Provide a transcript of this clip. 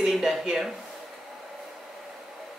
Cylinder here.